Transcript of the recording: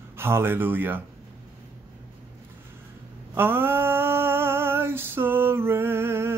Hallelujah. I surrender.